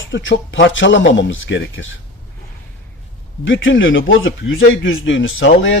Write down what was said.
Çok parçalamamamız gerekir. Bütünlüğünü bozup yüzey düzlüğünü sağlayacak.